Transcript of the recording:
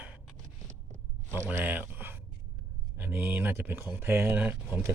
ออกมาแล้ว อันนี้น่าจะเป็นของแท้นะฮะของจาก